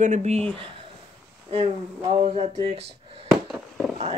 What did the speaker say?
Gonna be, and while I was at Dick's, I